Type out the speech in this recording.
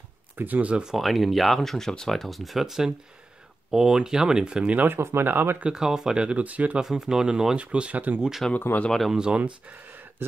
Beziehungsweise vor einigen Jahren schon, ich glaube 2014. Und hier haben wir den Film. Den habe ich mal auf meiner Arbeit gekauft, weil der reduziert war, 5,99 plus ich hatte einen Gutschein bekommen, also war der umsonst. Ist